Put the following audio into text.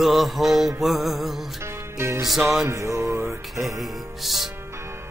The whole world is on your case.